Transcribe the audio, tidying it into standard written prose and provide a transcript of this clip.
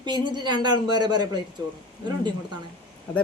പിരിഞ്ഞിട്ട് രണ്ടാളും വേറെ വേറെ പ്ലേറ്റ് ചോറും ഒരു ഉണ്ടിയും കൊടുത്താണ്. അതെ.